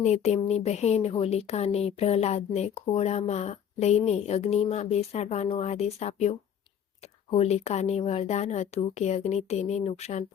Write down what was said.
અને તેમની બહેન હોલિકાને પ્રહલાદને ખોળામાં લઈને અગ્નિમાં બેસાડવાનો આદેશ આપ્યો. હોલિકાને વરદાન હતું કે અગ્નિ તેને નુકસાન.